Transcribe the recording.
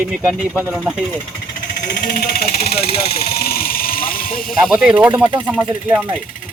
మీకు అన్ని ఇబ్బందులు ఉన్నాయి. కాకపోతే ఈ రోడ్డు మొత్తం సమస్యలు ఇట్లే ఉన్నాయి.